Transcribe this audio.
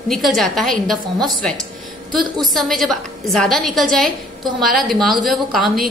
निकल जाता है in the form of sweat. तो उस समय जब ज्यादा निकल जाए तो हमारा दिमाग जो है वो काम नहीं।